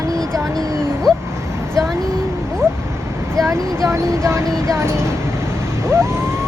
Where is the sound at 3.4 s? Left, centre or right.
Right.